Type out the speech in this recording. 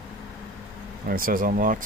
And it says unlock.